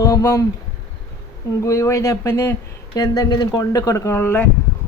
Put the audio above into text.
പോകുമ്പം ഗുരുവായൂരപ്പന് എന്തെങ്കിലും കൊണ്ട് കൊടുക്കണമല്ലേ.